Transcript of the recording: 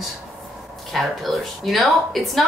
Caterpillars. You know, it's not